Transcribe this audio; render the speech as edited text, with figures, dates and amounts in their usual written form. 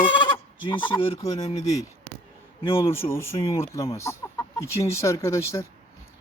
Cinsi, ırkı önemli değil. Ne olursa olsun yumurtlamaz. İkincisi arkadaşlar.